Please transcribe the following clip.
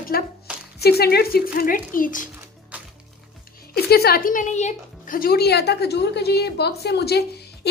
मतलब 600 600 ईच। इसके साथ ही मैंने ये खजूर लिया था। खजूर का जो ये बॉक्स है मुझे।